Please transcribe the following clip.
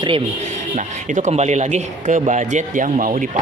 Nah, itu kembali lagi ke budget yang mau dipakai.